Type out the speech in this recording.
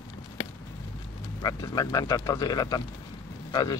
Mert ez megmentette az életem. Ez is.